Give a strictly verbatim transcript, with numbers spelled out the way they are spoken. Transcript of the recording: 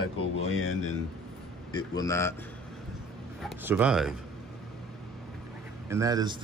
Cycle will end and it will not survive. And that is